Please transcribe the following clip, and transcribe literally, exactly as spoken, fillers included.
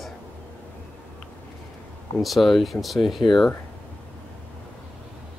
And so you can see here.